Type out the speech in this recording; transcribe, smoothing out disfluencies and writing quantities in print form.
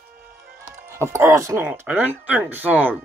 Of course not! I don't think so!